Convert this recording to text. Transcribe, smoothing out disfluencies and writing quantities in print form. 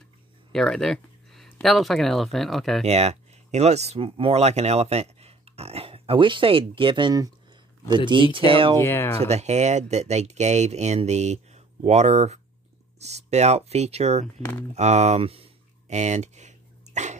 Yeah, right there. That looks like an elephant. Okay. Yeah. He looks more like an elephant. I wish they had given the detail to the head that they gave in the water spout feature. And